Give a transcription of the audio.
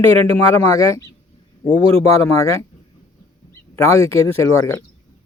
2 மாதமாக ஒவ்வொரு பாதமாக ராகு கேது செல்வார்கள்.